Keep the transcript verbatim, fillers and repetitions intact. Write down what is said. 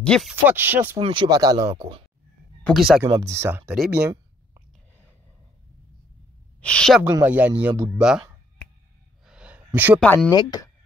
Gen forte chance pour monsieur pas la encore. Pour qui ça que m'a dit ça? Tendez bien. Chef gang Mariani en Boutba, monsieur pas nèg.